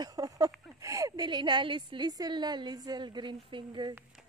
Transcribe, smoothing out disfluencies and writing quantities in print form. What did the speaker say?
Dili na Alice, Liesel na, Liesel Green Finger.